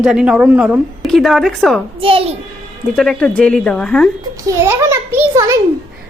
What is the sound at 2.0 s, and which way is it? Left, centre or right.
Speech, right.